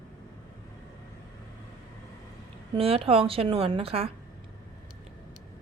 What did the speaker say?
เนื้อทองฉนวนนะคะ